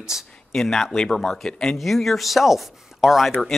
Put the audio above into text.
In that labor market. And you yourself are either in